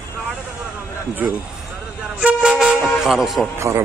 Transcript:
जो 1818।